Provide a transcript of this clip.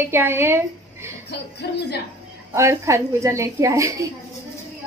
लेके आए हैं? खरबूजा। और खरबूजा लेके आए।